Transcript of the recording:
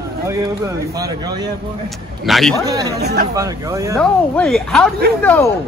Oh yeah, what's up? You find a girl yet, boy? Nah, he. You find a girl yet? No, wait. How do you know?